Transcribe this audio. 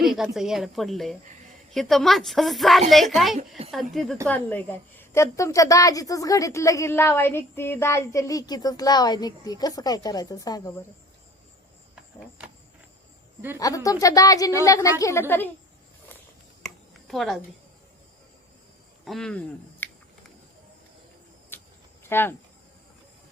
एकाचं येड पडलंय. हे तर माणसाचं चाललंय काय आणि तिथं चाललंय काय. त्यात तुमच्या दाजीच घडीत लगीन लावाय निघती, दाजीच्या लिकीच लावाय निघती. कसं काय करायचं सांगा बरं. आता तुमच्या दाजींनी लग्न केलं तरी थोडा दे. छान.